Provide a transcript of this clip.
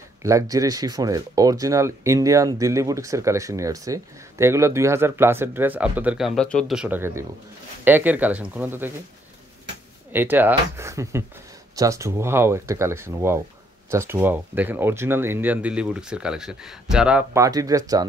Luxury শিফনের original Indian Delhi বুটিক্সের collection নিয়ে আসছি। তো এগুলো 2000 প্লাসের ড্রেস আপনাদেরকে আমরা 1400 টাকায় দিব। একের কালেকশন খুলুন তো দেখি। এটা জাস্ট ওয়াও একটা collection, wow, just wow. দেখেন অরিজিনাল ইন্ডিয়ান দিল্লি বুটিক্সের কালেকশন। যারা পার্টি ড্রেস চান।